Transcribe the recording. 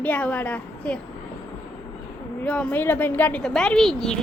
બે વાળા છે. જો મહિલાભાઈની ગાડી તો બહાર વી ગઈ.